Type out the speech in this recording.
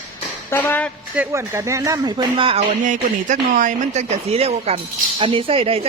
แต่ว่าเจ๊อ้วนก็แนะนำให้เพิ่นว่าเอาอันใหญ่กว่านี้จักหน่อย มันจังจะสีเร็วกว่ากัน อันนี้ใส่ได้